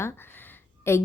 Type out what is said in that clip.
Egg.